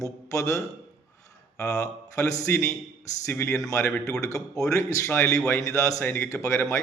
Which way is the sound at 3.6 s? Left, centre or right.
Left.